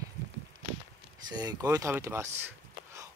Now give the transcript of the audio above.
すごい食べてます。